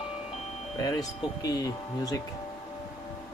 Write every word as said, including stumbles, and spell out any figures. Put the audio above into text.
Very spooky music.